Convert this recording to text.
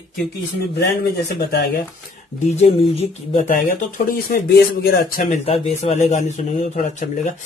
क्योंकि इसमें ब्रांड में जैसे बताया गया डीजे म्यूजिक बताया गया, तो थोड़ी इसमें बेस वगैरह अच्छा मिलता है। बेस वाले गाने सुनेंगे तो थोड़ा अच्छा मिलेगा।